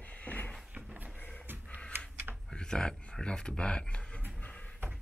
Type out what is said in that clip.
Look at that, right off the bat.